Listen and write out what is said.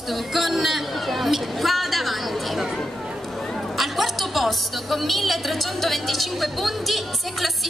Con qua davanti. Al quarto posto con 1325 punti si è classificato.